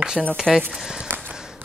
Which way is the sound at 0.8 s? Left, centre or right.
Centre.